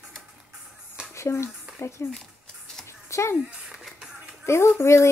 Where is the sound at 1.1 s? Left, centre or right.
Left.